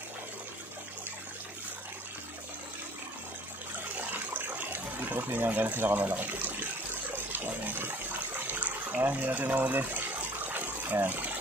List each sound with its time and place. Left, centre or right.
3.9 s water: right
7.1 s a sound: right
8.5 s water: right